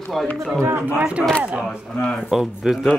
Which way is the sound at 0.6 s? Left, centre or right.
Right.